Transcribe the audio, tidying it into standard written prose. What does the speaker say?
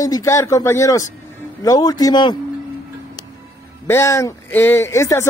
Indicar, compañeros, lo último. Vean, estas.